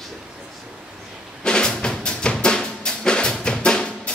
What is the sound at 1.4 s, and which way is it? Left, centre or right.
Drum, centre.